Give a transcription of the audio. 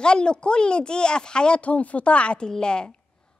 كل دقيقة في حياتهم في طاعة الله.